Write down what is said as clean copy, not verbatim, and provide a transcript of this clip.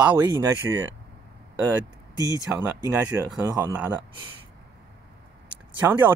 华为应该是第一强的，应该是很好拿的。强调。